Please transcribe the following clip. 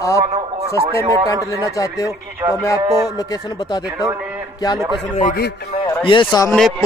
आप सस्ते में टेंट लेना चाहते हो तो मैं आपको लोकेशन बता देता हूँ क्या लोकेशन रहेगी। ये सामने।